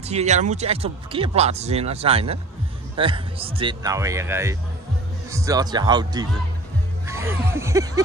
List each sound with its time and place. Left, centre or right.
0.0 s speech: centre